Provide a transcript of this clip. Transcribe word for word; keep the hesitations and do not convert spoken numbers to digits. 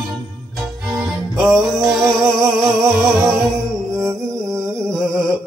Ah.